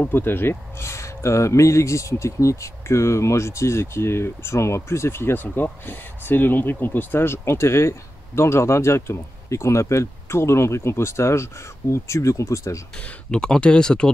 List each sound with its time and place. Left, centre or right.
0.0 s speech: left
13.3 s speech: centre